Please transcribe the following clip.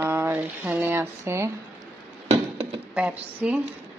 আর এখানে আছে পেপসি।